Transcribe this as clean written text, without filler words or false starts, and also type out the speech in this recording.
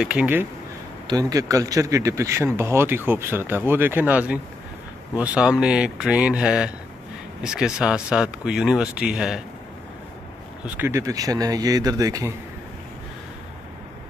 देखेंगे तो इनके कल्चर की डिपिक्शन बहुत ही खूबसूरत है। वो देखें नाज़रीन, वो सामने एक ट्रेन है, इसके साथ साथ कोई यूनिवर्सिटी है, उसकी डिपिक्शन है। ये इधर देखें।